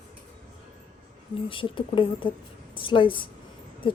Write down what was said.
आणि असे तुकडे होतात स्लाईस.